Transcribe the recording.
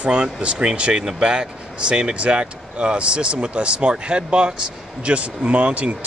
Front, the screen shade in the back, same exact system with a smart headbox, just mounting